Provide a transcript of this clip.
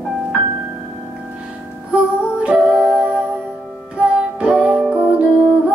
무릎을 베고.